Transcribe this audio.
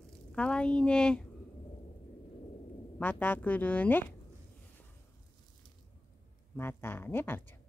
かわいいね。また来るね。またね、まるちゃん。